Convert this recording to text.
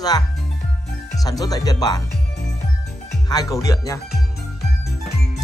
Ra sản xuất tại Nhật Bản, hai cầu điện nha.